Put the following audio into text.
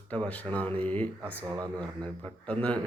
ഭക്ഷണമാണ് ഈ അസോള എന്ന് പറയുന്നത്. പെട്ടെന്ന്.